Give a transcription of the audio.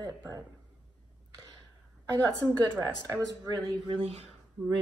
But I got some good rest. I was really, really, really